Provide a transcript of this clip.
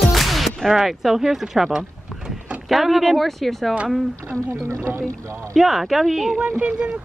All right, so here's the trouble. I don't have a horse here, so I'm holding the puppy. Yeah, Gabby. Well, when Finn's in the